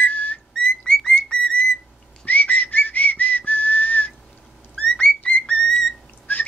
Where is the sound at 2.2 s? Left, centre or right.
Left.